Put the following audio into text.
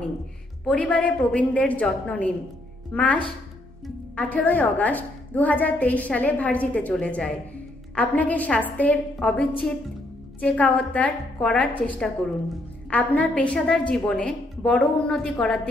পরিবারে প্রবীণদের যত্ন নিন। মাস 18ই অগাস্ট 2023 সালে ভার্জিতে চলে যায়। আপনাকে স্বাস্থ্যের অবিচ্ছিন্ন চেকআউট করার চেষ্টা করুন। আপনার পেশাদার জীবনে বড় উন্নতি করার।